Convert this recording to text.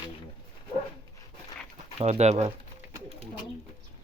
А де Бел?